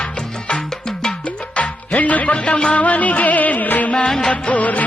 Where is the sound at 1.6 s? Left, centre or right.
Left.